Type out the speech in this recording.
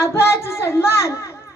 आभाळाचा सन्मान.